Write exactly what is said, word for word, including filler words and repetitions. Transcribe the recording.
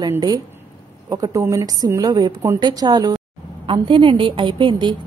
ఒక two minutes సిమ్లో వేపుకుంటే చాలు. అంతేనండి, అయిపోయింది.